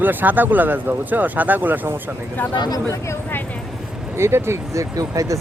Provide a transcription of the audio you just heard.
সাদাগুলা বেচবা, বুঝছো? সাদাগুলা সমস্যা নেই, কিন্তু এটা ঠিক যে কেউ খাইতেছে।